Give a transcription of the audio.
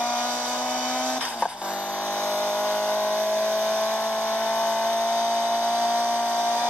(no speech)